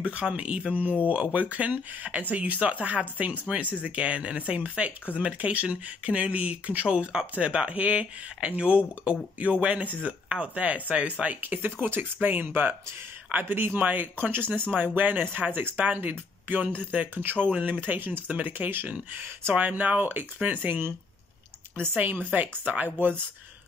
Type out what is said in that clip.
Become even more awoken, and so you start to have the same experiences again and the same effect, because the medication can only control up to about here, and your awareness is out there. So it's like, it's difficult to explain, but I believe my consciousness, my awareness has expanded beyond the control and limitations of the medication. So I am now experiencing the same effects that I was